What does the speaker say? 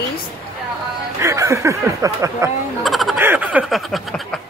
Taste.